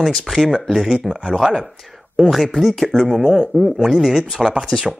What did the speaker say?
On exprime les rythmes à l'oral, on réplique le moment où on lit les rythmes sur la partition.